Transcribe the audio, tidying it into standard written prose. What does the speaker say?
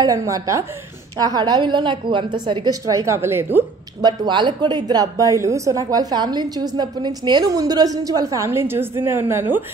అనమాట. ఆ హడావిల్లో నాకు అంత సరిగ్గా స్ట్రైక్ అవ్వలేదు. బట్ వాళ్ళకు కూడా ఇద్దరు అబ్బాయిలు. సో నాకు వాళ్ళ ఫ్యామిలీని చూసినప్పటి నుంచి, నేను ముందు రోజు నుంచి వాళ్ళ ఫ్యామిలీని చూస్తూనే ఉన్నాను.